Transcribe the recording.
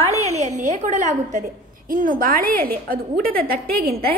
ಬಾಳೆ ಎಲೆಯಲ್ಲಿಯೇ ಕೊಡಲಾಗುತ್ತದೆ. ಇನ್ನು ಬಾಳೆ ಎಲೆ ಅದು ಊಟದ ತಟ್ಟೆಗಿಂತ.